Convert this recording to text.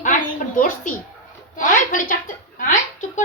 আয়, দৌড়ছি। আয়, খালি চাটতে আয়, চুপ কর।